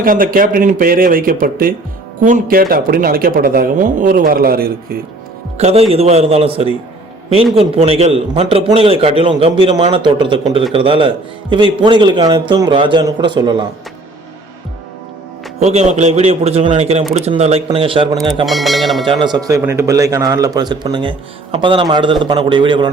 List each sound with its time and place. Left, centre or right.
0.0 s speech: right
5.5 s a man's voice: right
15.6 s a man's voice: right
18.4 s speech: centre
19.0 s a man's voice: centre